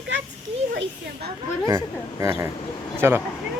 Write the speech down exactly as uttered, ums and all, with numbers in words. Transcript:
গাছ কি হয়েছে বাবা? হ্যাঁ হ্যাঁ হ্যাঁ চলো।